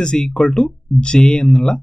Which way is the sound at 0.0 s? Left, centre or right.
Left.